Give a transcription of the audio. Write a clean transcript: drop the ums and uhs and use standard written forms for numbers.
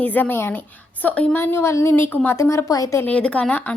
నిజమే అని. సో ఇమాన్యువల్ని నీకు మతిమరుపు అయితే లేదు కానా?